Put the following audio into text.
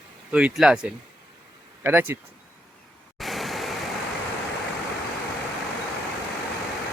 तो इथला असेल कदाचित.